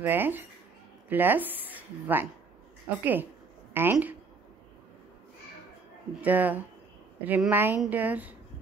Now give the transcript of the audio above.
Plus 1. Okay, and the remainder.